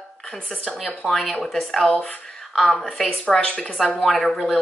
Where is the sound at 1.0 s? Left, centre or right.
Left.